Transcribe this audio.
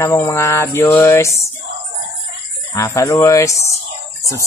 Namong mga viewers, followers.